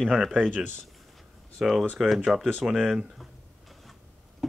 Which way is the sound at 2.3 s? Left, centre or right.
Centre.